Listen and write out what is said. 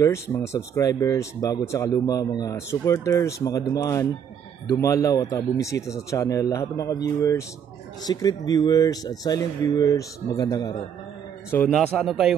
Mga subscribers, bago at saka luma, mga supporters, mga dumaan, dumalaw at bumisita sa channel, lahat ng mga viewers, secret viewers at silent viewers, magandang araw. So nasa ano tayo?